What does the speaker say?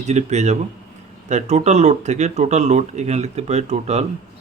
Easily পেয়ে যাব। তাই টোটাল লোড থেকে টোটাল লোড এখানে লিখতে পারি টোটাল।